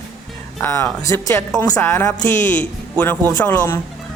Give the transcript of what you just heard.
17 องศานะครับที่อุณหภูมิช่องลม